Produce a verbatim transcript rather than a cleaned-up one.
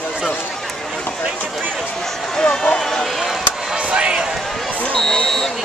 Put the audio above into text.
So.